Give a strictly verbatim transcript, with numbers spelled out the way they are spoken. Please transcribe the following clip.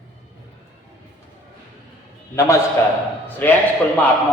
નમસ્કાર, શ્રેયાંશ સ્કૂલમાં આપનું.